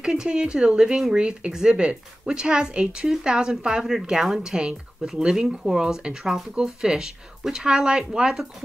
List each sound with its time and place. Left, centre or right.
0.0 s speech: centre